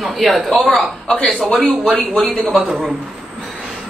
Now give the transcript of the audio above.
No, yeah, like overall. Okay, so what do you think about the room?